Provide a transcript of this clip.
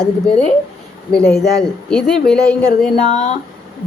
அதுக்கு பேர் விளைதல். இது விளைங்கிறது என்ன?